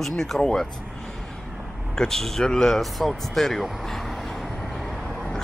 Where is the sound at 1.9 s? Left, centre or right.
Centre.